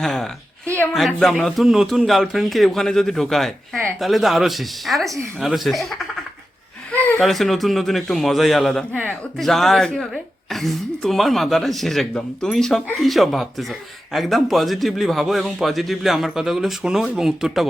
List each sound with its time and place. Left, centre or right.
0.0 s a woman's voice: centre
7.2 s speech: centre
8.9 s speech: left
9.4 s speech: centre